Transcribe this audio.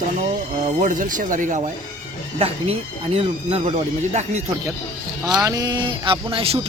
मित्रांनो, वडजल शेजारी गाव आहे ढाकणी आणि नरबटवाडी, म्हणजे ढाकणी थोडक्यात. आणि आपण आहे शूट.